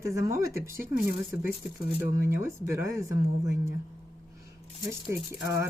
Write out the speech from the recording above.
Замовити, пишіть мені в особисті повідомлення. Ось збираю замовлення. Бачите, які.